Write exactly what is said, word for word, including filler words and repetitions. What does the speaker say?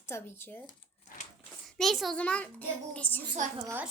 Tabii ki. Neyse, o zaman Bir de bu, bu sayfa var.